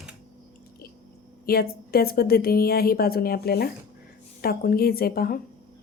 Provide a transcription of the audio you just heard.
त्याच पद्धतीने याही बाजूने आपल्याला टाकून घ्यायचं आहे पहा.